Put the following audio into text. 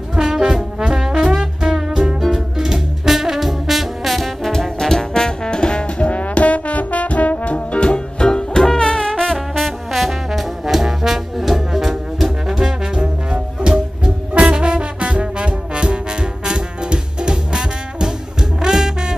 (no speech)